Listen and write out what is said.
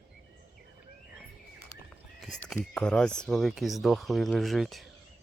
Якийсь такий карась великий здохлий лежить.